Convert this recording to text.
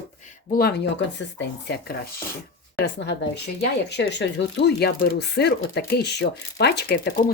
Була в нього консистенція краще. Зараз нагадаю, що я, якщо я щось готую, я беру сир отакий, що пачка в такому.